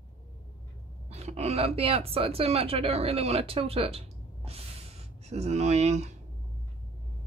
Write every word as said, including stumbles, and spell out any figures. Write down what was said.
I love the outside so much, I don't really want to tilt it. This is annoying.